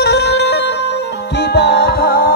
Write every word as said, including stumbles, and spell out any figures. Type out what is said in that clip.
কি বাধা।